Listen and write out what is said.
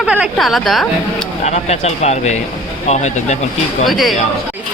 বেলা একটু আলাদা। তারা পেঁচাল পারবে হয়তো, দেখুন কি করে। ওই যে।